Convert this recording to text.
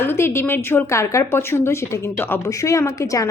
আলু দিয়ে ডিমের ঝোল কার কার পছন্দ সেটা কিন্তু অবশ্যই আমাকে জানা।